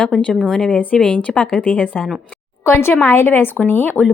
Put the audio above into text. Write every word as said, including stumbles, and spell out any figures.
కొంచెం నూనె వేసి వేయించి పక్కకు తీసేసాను. కొంచెం ఆయిల్ వేసుకుని ఉల్లి.